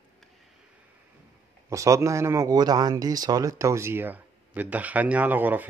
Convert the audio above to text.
قصادنا هنا موجود عندي صالة توزيع بتدخلني على غرف.